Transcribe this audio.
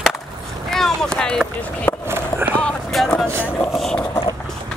I almost had it, just came in. Oh, I forgot about that.